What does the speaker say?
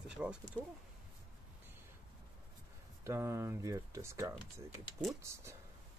Sich rausgezogen. Dann wird das Ganze geputzt.